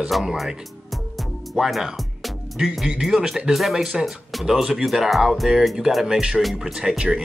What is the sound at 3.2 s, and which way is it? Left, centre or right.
Speech, centre.